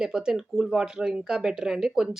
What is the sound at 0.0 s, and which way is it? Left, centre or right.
Speech, centre.